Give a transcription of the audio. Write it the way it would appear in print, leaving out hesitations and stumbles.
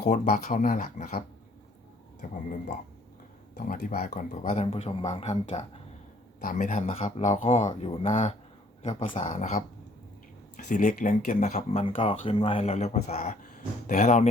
โค้ดบั๊กเข้าหน้าหลักนะครับ แต่ผมลืมบอก ต้องอธิบายก่อนเผื่อว่าท่านผู้ชมบางท่านจะ ตามไม่ทันนะครับ เราก็อยู่หน้าเลือกภาษานะครับ select language นะครับ มันก็ขึ้นว่าให้เราเลือกภาษา แต่ให้เรา